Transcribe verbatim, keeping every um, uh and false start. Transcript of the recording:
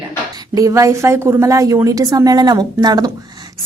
DYFI Kurumala unit സമ്മേളനവും നടന്നു.